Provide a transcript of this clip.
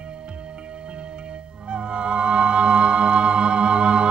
(no speech)